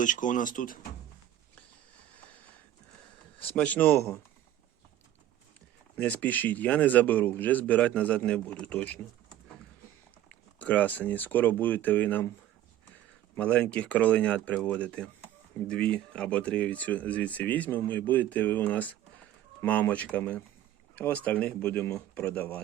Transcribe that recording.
У нас тут. Смачного. Не спішіть, я не заберу, вже збирати назад не буду точно. Красені, скоро будете ви нам маленьких кроленят приводити. Дві або три звідси візьмемо, і будете ви у нас мамочками. А остальних будемо продавати.